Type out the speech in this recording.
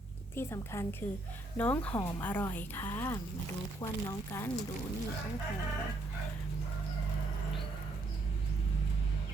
ที่สำคัญคือน้องหอมอร่อยค่ะ มาดูควนน้องกันดูนี่โอ้โห